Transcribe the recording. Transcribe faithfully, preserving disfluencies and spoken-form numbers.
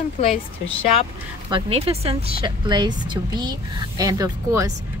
Place to shop, magnificent place to be, and of course.